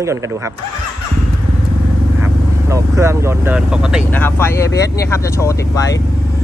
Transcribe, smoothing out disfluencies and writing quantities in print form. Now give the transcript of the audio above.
ยนต์กันดูครับ ระบบเครื่องยนต์เดินปกตินะครับ ไฟ ABS เนี่ยครับจะโชว์ติดไว้